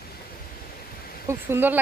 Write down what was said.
খুব সুন্দর।